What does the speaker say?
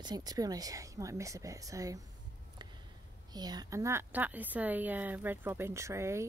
Think, to be honest, you might miss a bit, so yeah. And that is a red robin tree.